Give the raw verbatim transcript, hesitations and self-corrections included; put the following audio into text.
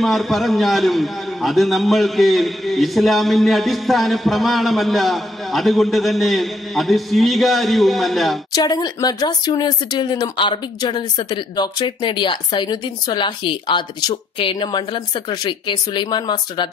പറഞ്ഞാലും അത് നമ്മൾക്ക് ഇസ്ലാമിന്റെ അടിസ്ഥാന പ്രമാണമല്ല. അതുകൊണ്ട് തന്നെ അത് സ്വീകാര്യവുമല്ല. ചടങ്ങിൽ മദ്രാസ് യൂണിവേഴ്സിറ്റിയിൽ നിന്നും അറബിക് ജേർണലിസത്തിൽ ഡോക്ടറേറ്റ് നേടിയ സൈനുദ്ദീൻ സ്വലാഹിയെ ആദരിച്ചു. K N M മണ്ഡലം secretary K Sulaiman master.